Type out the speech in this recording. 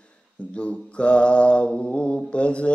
Dukkhā vūpasa.